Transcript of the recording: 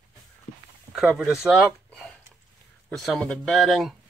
Cover this up with some of the bedding.